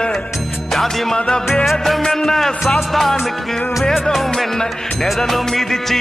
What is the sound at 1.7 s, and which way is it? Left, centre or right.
Music, centre.